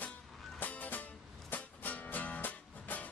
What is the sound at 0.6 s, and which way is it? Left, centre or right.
Music, left.